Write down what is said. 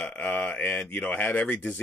And, you know, had every disease.